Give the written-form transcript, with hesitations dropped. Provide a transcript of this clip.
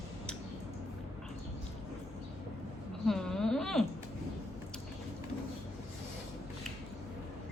หืม